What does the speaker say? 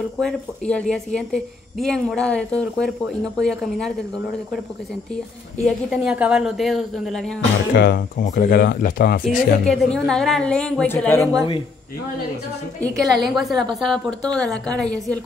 El cuerpo, y al día siguiente bien morada de todo el cuerpo y no podía caminar del dolor de cuerpo que sentía. Y aquí tenía acabar los dedos donde la habían marcado, como que la estaban asfixiando. Y dice que tenía una gran lengua y que la lengua se la pasaba por toda la cara y así el